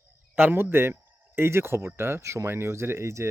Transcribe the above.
তার মধ্যে এই যে খবরটা সময় নিউজের এই যে